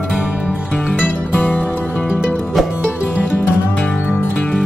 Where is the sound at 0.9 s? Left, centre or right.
Left.